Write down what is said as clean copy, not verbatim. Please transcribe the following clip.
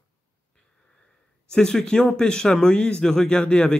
C'est ce qui empêcha Moïse de regarder avec